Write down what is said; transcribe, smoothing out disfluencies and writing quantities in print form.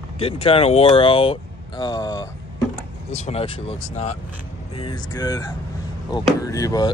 Getting kind of wore out. This one actually looks not as good. A little dirty, but.